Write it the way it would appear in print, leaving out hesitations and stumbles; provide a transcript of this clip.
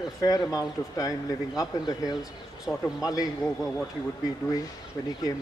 A fair amount of time living up in the hills, sort of mulling over what he would be doing when he came.